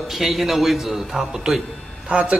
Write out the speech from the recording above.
天线的位置它不对，它这。